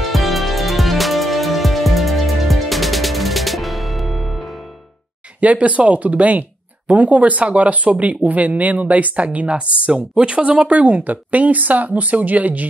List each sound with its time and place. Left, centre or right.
0.1 s music: centre
5.4 s speech: right
10.7 s speech: right